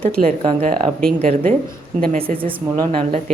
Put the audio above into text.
இருக்காங்க அப்படிங்கிறது இந்த மெசேஜஸ் மூலம் நல்லா.